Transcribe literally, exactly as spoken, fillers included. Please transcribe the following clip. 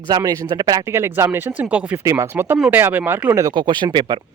Examinations అంటే practical examinations ఇంకొక fifty marks. మొత్తం నూట యాభై మార్కులు ఉండేది ఒక క్వశ్చన్ పేపర్.